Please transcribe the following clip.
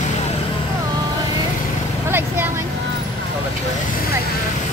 Rồi. Có lệch xe không anh? Không lệch xe. Không lệch.